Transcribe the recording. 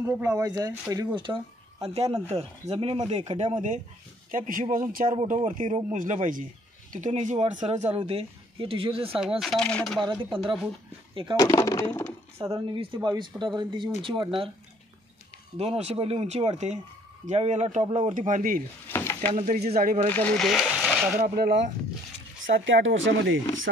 रोप लावायचं आहे पहिली गोष्ट. आणि त्यानंतर जमिनीमध्ये खड्ड्यामध्ये त्या पिशवीपासून 4 बोटं वरती रोप मुजलं पाहिजे. तिथून हिची वाढ सरळ चालू होते. ही टिश्यूचे सागवान 6 महिन्यात 12 ते 15 फूट, एका वर्षामध्ये साधारण 20 ते 22 फुटापर्यंत तिची उंची वाढणार. 2 वर्षे पहिली उंची वाढते. ज्यावेळी याला टॉपला वरती फांदी येईल त्यानंतर हिची जाडी भरायला चालू होते. साधारण आपल्याला 7 ते 8 वर्षामध्ये.